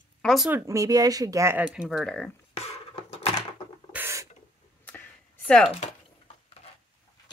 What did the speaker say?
Also, maybe I should get a converter. So,